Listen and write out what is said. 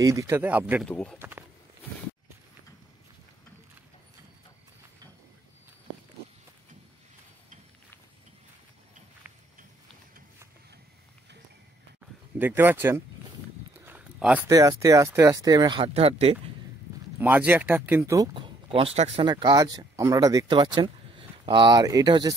এই দিকটাতে আপডেট দেবো। দেখতে পাচ্ছেন আস্তে আস্তে আস্তে আস্তে আমি হাঁটতে হাঁটতে মাঝে একটা কিন্তু কনস্ট্রাকশনের কাজ আপনারা দেখতে পাচ্ছেন। আর এটা হচ্ছে।